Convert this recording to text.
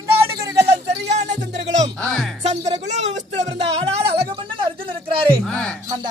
நாடுகரெல்லாம் சரியான சந்திரகுலம். சந்திரகுலம் வம்சத்துல பிறந்த ஆளாள் அழகு மன்னன் அர்ஜுன் இருக்கிறாரே. அந்த